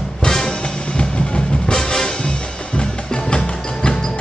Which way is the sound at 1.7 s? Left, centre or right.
Centre.